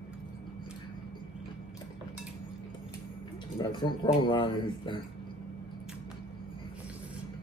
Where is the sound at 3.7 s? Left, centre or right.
Centre.